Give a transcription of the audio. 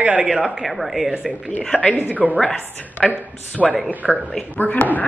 I gotta get off camera ASAP. I need to go rest. I'm sweating currently. We're kind of